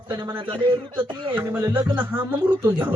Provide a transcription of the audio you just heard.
त्याने म्हणायचं, अरे रुत ते. मी म्हणलं लग्न हा मग रुतून द्या.